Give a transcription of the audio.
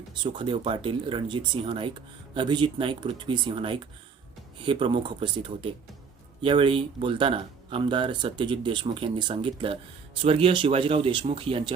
सुखदेव पाटील, रणजित सिंह नाईक, अभिजित नाईक, पृथ्वीसिंह नाईक हे प्रमुख उपस्थित होते. यावेळी बोलताना आमदार सत्यजित देशमुख यांनी सांगितलं, स्वर्गीय शिवाजीराव देशमुख यांच्या